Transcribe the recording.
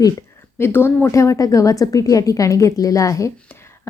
पीठ. मी 2 मोठ्या वाट्या गव्हाचं पीठ या ठिकाणी घेतलेलं आहे.